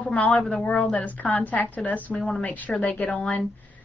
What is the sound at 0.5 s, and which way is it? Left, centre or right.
Speech, left.